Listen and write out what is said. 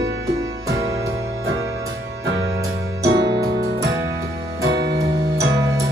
(no speech)